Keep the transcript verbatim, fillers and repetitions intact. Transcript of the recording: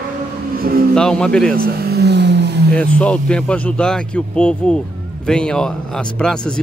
Tá uma beleza. É só o tempo ajudar que o povo venha às praças e